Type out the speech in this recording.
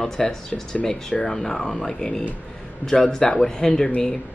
Test just to make sure I'm not on like any drugs that would hinder me.